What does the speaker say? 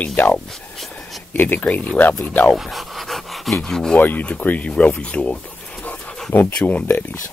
Dog. You're the crazy Ralphie dog. Yes, you are. You're the crazy Ralphie dog. Don't chew on daddies.